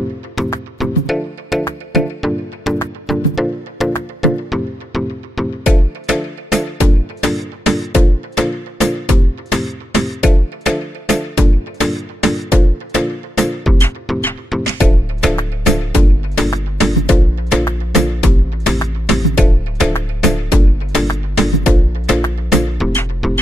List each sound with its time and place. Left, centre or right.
0.4 s music: centre